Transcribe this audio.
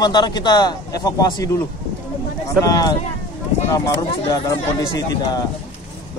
Sementara kita evakuasi dulu karena almarhum sudah dalam kondisi tidak.